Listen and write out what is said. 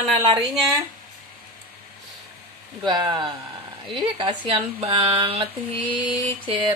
Larinya? Wah, ih kasihan banget ih.